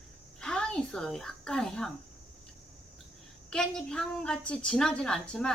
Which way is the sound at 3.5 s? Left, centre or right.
Centre.